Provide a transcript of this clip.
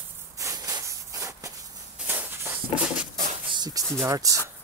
60 yards.